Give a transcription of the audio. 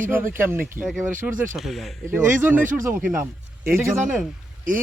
এইভাবে কেমনে কি? একেবারে সূর্যের সাথে যায়। এটা এই জন্যই সূর্যমুখী নাম। এটা কি জানেন?